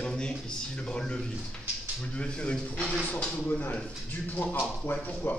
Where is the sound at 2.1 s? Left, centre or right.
Left.